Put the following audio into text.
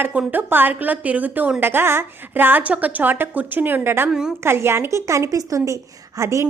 మాట్లాడుకుంటూ పార్కులో తిరుగుతూ ఉండగా రాజు ఒక చోట కూర్చుని ఉండడం కళ్యాణికి కనిపిస్తుంది. అదేంటి?